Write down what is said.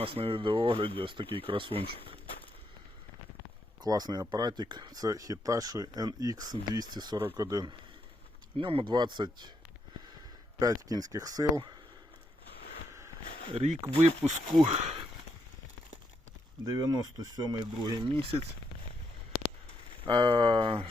У нас на відеоогляді ось такий красунчик. Класний апаратик. Це Hitachi NX 241. В ньому 25 кінських сил. Рік випуску 97 другий місяць.